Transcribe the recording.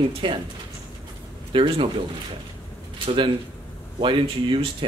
10. There is no building 10. So then why didn't you use 10?